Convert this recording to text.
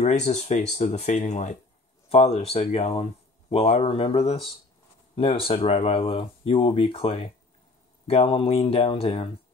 He raised his face to the fading light. "Father," said Gallum, "will I remember this?" "No," said Rabbi Loew, "you will be clay." Gallum leaned down to him.